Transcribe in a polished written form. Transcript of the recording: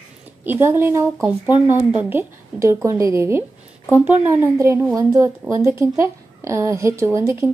ಈಗಾಗಲೇ ನಾವು compound noun ಬಗ್ಗೆ ತಿಳ್ಕೊಂಡಿದ್ದೀವಿ. ಕಂಪೌಂಡ್ ನೌನ್ ಅಂದ್ರೇನು? ಒಂದಕ್ಕಿಂತ ಹೆಚ್ಚು, ಒಂದಕ್ಕಿಂತ.